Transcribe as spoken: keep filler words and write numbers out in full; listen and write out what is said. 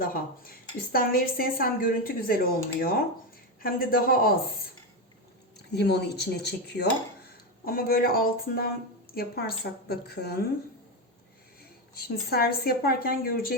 Daha. Üstten verirseniz hem görüntü güzel olmuyor hem de daha az limonu içine çekiyor. Ama böyle altından yaparsak bakın. Şimdi servis yaparken göreceksiniz.